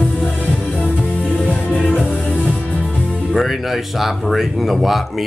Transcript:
Very nice operating the Wattme